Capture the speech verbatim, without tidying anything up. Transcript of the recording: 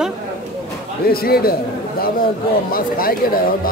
বেশি এটা দাম এখন কম, মাছ খায় কেনা।